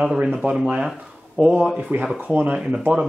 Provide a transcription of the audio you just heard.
Another in the bottom layer, or if we have a corner in the bottom